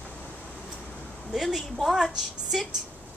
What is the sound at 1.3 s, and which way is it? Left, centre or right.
A woman's voice, centre.